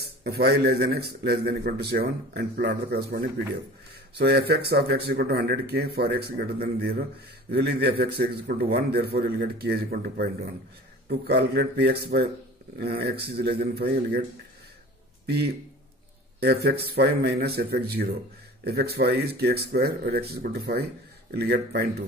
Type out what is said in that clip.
5 less than x less than equal to 7 and plot the corresponding PDF. So fx of x equal to 100k for x greater than 0. Usually the fx is equal to 1, therefore you will get k is equal to 0.1. To calculate px by x is less than 5, you will get p fx5 minus fx0. Fx5 is kx square or x is equal to 5, you will get 0.2.